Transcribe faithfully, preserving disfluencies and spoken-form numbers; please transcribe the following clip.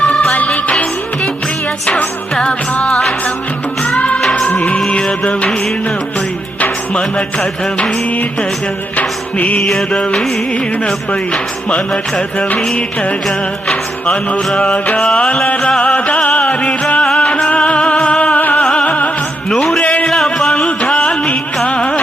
పలికింది ప్రియ సుప్రభాతం. నీ ఎద వీణపై మన కథ మీటగా, నీ ఎద వీణపై మన కథ మీటగా, అనురాగాల రాదారి రానా, నూరేళ్ల బంధాన్ని.